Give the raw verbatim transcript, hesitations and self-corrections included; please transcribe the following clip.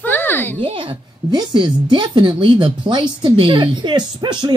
Fun! Yeah, this is definitely the place to be. Especially.